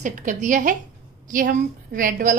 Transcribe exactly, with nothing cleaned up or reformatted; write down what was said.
Set कर दिया है। ये हम रेड वाला।